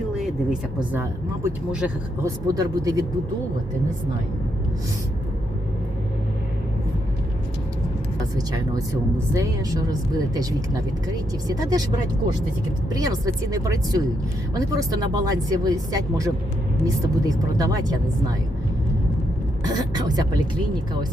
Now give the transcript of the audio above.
Дивися, поза, мабуть, може, господар буде відбудовувати, не знаю. Звичайно, оцього музею, що розбили, теж вікна відкриті всі. Та де ж брати кошти, тільки підприємства ці не працюють. Вони просто на балансі висять, може, місто буде їх продавати, я не знаю. Оця поліклініка, ось.